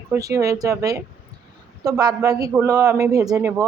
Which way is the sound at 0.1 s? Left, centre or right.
Centre.